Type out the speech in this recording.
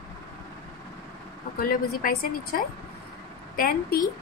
সকলোৱে বুজি পাইছে নিশ্চয়। Tan P.